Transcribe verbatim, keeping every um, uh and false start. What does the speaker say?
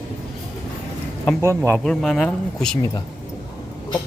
한번 와볼 만한 곳입니다.